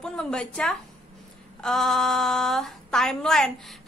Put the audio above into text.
Pun membaca timeline.